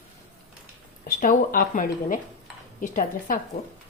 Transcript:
Stove off ಮಾಡಿದ್ದೇನೆ. ಇಷ್ಟಾದರೆ ಸಾಕು.